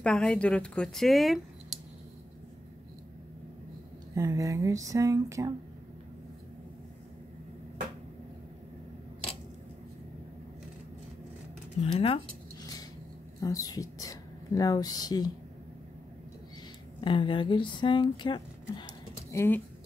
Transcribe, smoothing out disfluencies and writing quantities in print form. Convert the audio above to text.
Pareil de l'autre côté. 1,5. Voilà. Ensuite, là aussi, 1,5 et